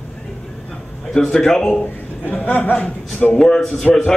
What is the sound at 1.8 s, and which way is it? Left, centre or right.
Speech, left.